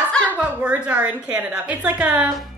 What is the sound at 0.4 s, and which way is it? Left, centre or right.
A woman's voice, right.